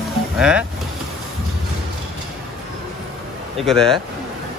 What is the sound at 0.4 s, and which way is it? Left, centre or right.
Speech, centre.